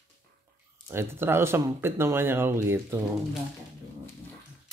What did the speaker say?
Nah, itu terlalu sempit namanya kalau begitu. Enggak, dulu.